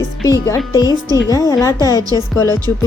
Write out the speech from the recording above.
క్రిస్పీగా టేస్టీగా ఎలా తయారు చేసుకోవాలో.